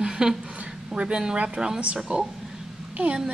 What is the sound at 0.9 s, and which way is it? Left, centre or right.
Speech, right.